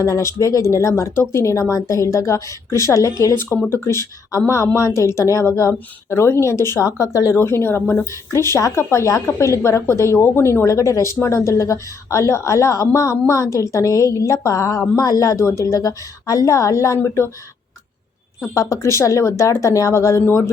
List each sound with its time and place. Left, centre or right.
0.0 s a woman's voice: left
14.9 s a woman's voice: left
18.5 s a woman's voice: left